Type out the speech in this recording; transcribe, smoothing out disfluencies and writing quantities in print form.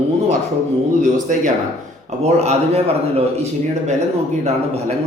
3 വർഷവും 3 ദിവസത്തേക്കാണ്. അപ്പോൾ ആദ്യമേ പറഞ്ഞല്ലോ, ഈ ശനിയുടെ ബലം നോക്കിയിട്ടാണ് ഫലങ്ങൾ.